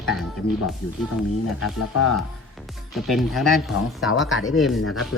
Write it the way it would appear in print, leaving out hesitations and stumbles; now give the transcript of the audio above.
ต่างจะมีบอกอยู่ที่ตรงนี้นะครับ แล้วก็ จะเป็นทางด้านของเสาอากาศ FM นะครับ